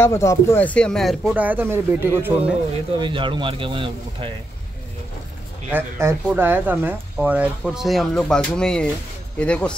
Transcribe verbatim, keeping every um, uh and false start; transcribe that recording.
क्या बताओ आप तो ऐसे ही, मैं एयरपोर्ट आया था मेरे बेटे को छोड़ने। ये तो ये तो अभी झाड़ू मार के मैं उठाए, क्लीन करके उठाए। एयरपोर्ट आया था मैं और एयरपोर्ट से ही हम लोग बाजू में ही है। ये देखो।